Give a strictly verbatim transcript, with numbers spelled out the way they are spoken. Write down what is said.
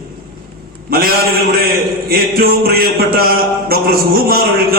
മലയാളികളുടെ ഏറ്റവും പ്രിയപ്പെട്ട ഡോക്ടർ സുകുമാർ.